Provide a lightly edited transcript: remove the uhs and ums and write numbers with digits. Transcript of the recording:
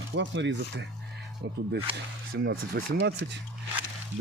Класно різати. Отут десь 17-18.